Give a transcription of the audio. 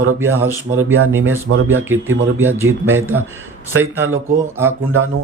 મોરબિયા, હર્ષ મોરબિયા, નિમેશ મોરબિયા, કીર્તિ મોરબિયા, જીત મહેતા સહિતના લોકો આ કુંડાનું.